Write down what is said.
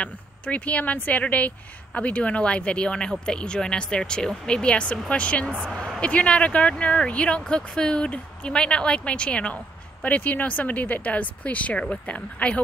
3 p.m. on Saturday, I'll be doing a live video, and I hope that you join us there too. Maybe ask some questions. If you're not a gardener or you don't cook food, you might not like my channel. But if you know somebody that does, please share it with them. I hope